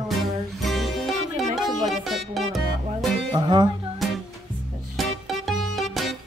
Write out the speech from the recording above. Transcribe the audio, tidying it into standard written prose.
This is a mix of like a pit bull and a Rottweiler. Uh-huh.